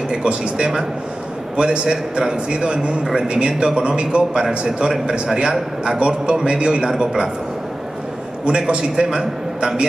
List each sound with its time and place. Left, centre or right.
0.1 s a man's voice: right
1.9 s a man's voice: centre
8.5 s a man's voice: right